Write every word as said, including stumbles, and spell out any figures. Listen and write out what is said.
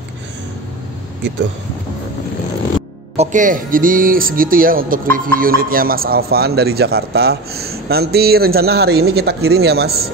Gitu. Oke, jadi segitu ya untuk review unitnya Mas Alvan dari Jakarta. Nanti rencana hari ini kita kirim ya Mas.